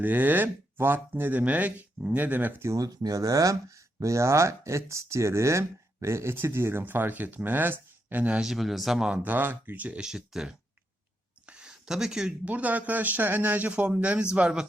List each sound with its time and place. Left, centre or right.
0.0 s speech: right
2.6 s speech: right
8.4 s speech: centre
9.0 s speech: right
10.1 s speech: centre
11.4 s a sound: centre
12.5 s speech: right